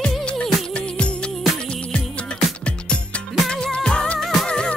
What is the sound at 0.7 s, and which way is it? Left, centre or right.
Music, left.